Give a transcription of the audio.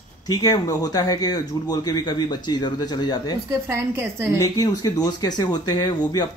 ठीक है, होता है कि झूठ बोल के भी कभी बच्चे इधर उधर चले जाते हैं। उसके फ्रेंड कैसे हैं, लेकिन उसके दोस्त कैसे होते हैं वो भी।